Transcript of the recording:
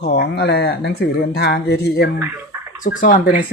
ของอะไรอะหนังสือเดินทาง ATM ซุกซ่อนไปใน